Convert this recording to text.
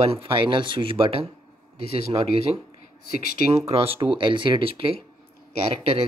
One final switch button. This is not using. 16x2 LCD display, character.